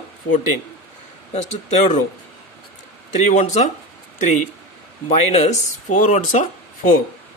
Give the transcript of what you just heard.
14. Next third row, 3 ones are 3 minus 4 ones are 4.